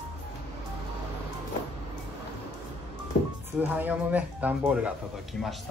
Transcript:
通販用のね、段ボールが届きました。